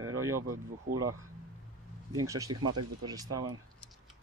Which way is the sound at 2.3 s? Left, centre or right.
Centre.